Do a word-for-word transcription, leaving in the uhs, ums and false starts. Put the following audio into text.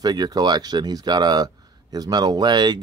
Figure collection. He's got a his metal leg.